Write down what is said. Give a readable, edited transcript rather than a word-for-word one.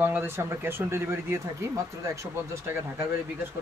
বাংলাদেশে আমরা cash on delivery দিয়ে থাকি, মাত্র 150 টাকা ঢাকার বাইরে বিকাশ।